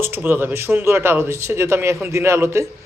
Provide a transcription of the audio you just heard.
বোঝা যাবে, সুন্দর একটা আলো দিচ্ছে। যেহেতু আমি এখন দিনের আলোতে।